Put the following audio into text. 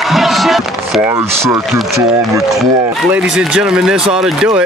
5 seconds on the clock. Ladies and gentlemen, this ought to do it.